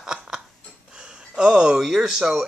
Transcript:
Oh, you're so